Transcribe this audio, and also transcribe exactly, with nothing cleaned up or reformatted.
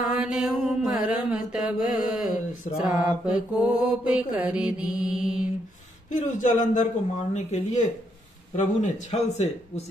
जानेउ मरम तब श्राप कोप कर दीन। फिर उस जालंधर को मारने के लिए प्रभु ने छल से उस।